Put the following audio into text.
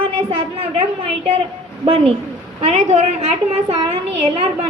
અને 7માં વર્ગ મોનિટર બની અને ધોરણ 8માં શાળાની એલઆર બની.